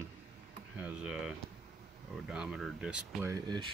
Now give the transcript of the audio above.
Has a odometer display issue.